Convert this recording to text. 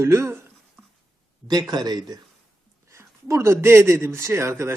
Bölü d kareydi. Burada d dediğimiz şey arkadaşlar.